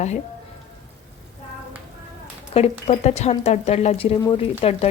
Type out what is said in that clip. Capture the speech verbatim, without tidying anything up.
आहे. कढीपत्ता छान तडतडला, जिरे मोहरी तडतड.